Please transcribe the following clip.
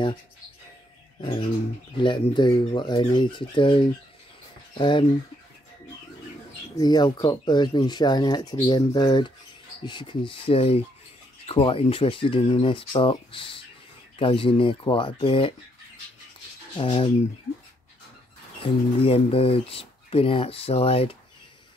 Let them do what they need to do. The old cockbird's been shown out to the hen bird. As you can see, it's quite interested in the nest box. Goes in there quite a bit. And the hen bird's been outside.